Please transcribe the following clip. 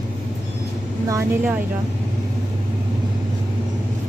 Naneli ayran.